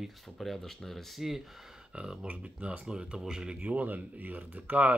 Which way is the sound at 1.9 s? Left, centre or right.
Centre.